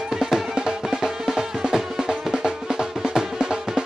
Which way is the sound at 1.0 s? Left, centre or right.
Centre.